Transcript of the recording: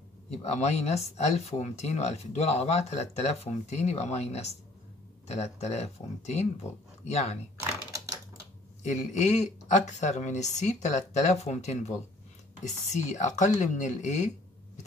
يبقى minus 1200 و1000 دول على بعض 3200، يبقى minus 3200 فولت. يعني ال A أكثر من ال C ب 3200 فولت، ال C أقل من ال A.